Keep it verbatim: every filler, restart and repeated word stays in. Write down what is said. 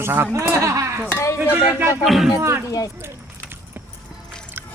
সাত। সেই যে দণ্ডকারণ্যের দিদি।